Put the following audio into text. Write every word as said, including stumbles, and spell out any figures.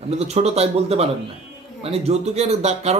আপনি তো ছোট তাই বলতে পারেন না, মানে যৌতুকের কারণে।